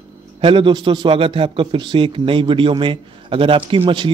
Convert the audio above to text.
Hello दोस्तों, स्वागत है आपका फिर से एक नई वीडियो में। अगर आपकी मछली।